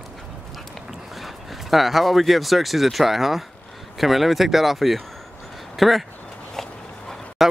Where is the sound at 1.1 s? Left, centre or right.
Centre.